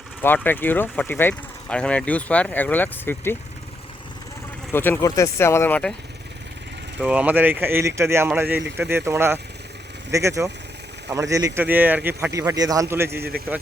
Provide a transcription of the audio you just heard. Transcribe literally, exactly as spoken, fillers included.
Power track euro forty five, আর এখানে deuce fire অ্যাগ্রোল্যাক্স fifty টোচন করতে এসছে আমাদের মাঠে। তো আমাদের এই এই লিকটা দিয়ে, আমরা যে লিকটা দিয়ে তোমরা দেখেছো, আমরা যে লিকটা দিয়ে আর কি ফাটিয়ে ফাটিয়ে ধান তুলেছি, যে দেখতে পাচ্ছ।